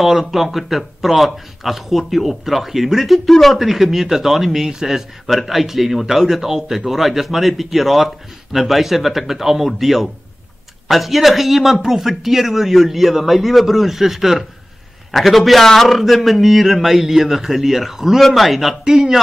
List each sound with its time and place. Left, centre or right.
0.0 s speech: centre
3.6 s a man's voice: centre
18.9 s a man's voice: centre